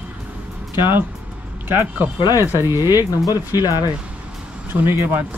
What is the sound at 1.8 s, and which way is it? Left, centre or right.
Speech, right.